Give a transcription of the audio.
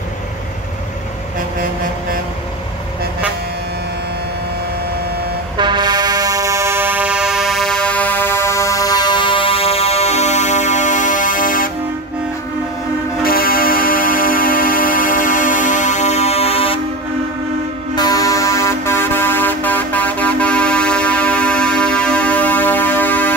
(no speech)